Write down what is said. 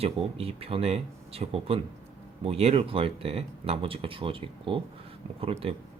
제곱, 이 변의 제곱은 뭐 얘를 구할 때 나머지가 주어져 있고, 뭐 그럴 때.